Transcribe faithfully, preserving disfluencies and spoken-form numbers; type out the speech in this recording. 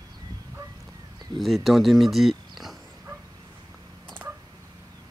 Les dents du midi.